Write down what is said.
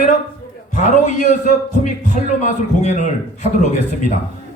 바로 이어서 코믹 팔로 마술 공연을 하도록 하겠습니다.